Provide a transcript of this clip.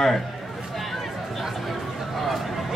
All right.